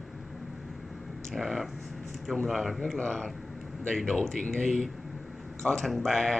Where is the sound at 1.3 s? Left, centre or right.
Centre.